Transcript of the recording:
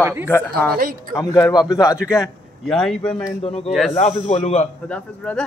हाँ, हम घर वापस आ चुके हैं। यहीं पे मैं इन दोनों को अल्लाह हाफिज़ बोलूंगा। खुदा हाफिज़ ब्रदर।